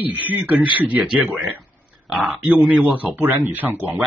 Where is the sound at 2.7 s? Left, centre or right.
Right.